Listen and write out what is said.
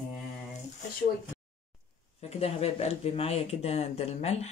شوي. فكده يا حبايب قلبي معايا كده ده الملح.